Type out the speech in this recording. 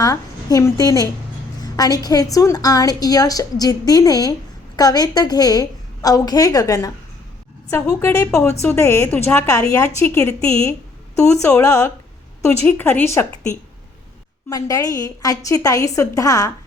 हिमतीने आणि खेचून आण यश जिद्दीने, कवेत घे अवघे गगन. चहूकडे पोहोचू दे तुझ्या कार्याची कीर्ती, तूच ओळख तुझी खरी शक्ती. मंडळी, आजची ताईसुद्धा.